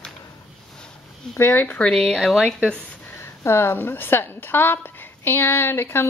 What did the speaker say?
Very pretty. I like this satin top, and it comes